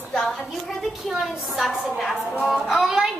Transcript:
Have you heard that Keanu sucks at basketball? Oh my